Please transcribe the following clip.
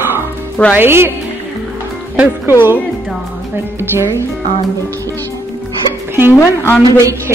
Right? That's cool. A dog, like Jerry on vacation. Penguin on vacation.